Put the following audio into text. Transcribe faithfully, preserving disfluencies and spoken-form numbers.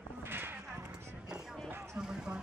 成为。